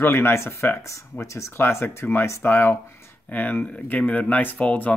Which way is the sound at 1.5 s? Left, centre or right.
Left.